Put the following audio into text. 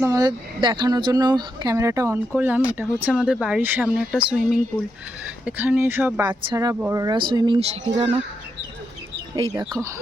তোমাদের দেখানোর জন্য ক্যামেরাটা অন করলাম। এটা হচ্ছে আমাদের বাড়ির সামনে একটা সুইমিং পুল। এখানে সব বাচ্চারা বড়রা সুইমিং শেখে জানো। এই দেখো।